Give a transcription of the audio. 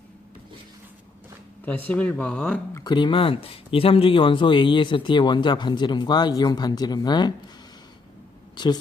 자, 11번 그림은 2, 3주기 원소 AST의 원자 반지름과 이온 반지름을